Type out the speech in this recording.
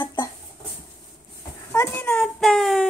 나왔다. 언니 나왔다.